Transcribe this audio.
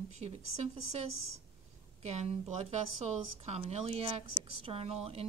Pubic symphysis, again, blood vessels, common iliacs, external,